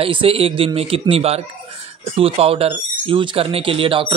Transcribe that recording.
इसे एक दिन में कितनी बार tooth powder use करने के लिए डॉक्टर।